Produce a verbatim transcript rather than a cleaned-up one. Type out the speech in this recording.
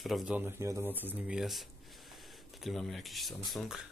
Sprawdzonych, nie wiadomo, co z nimi jest. Tutaj mamy jakiś Samsung.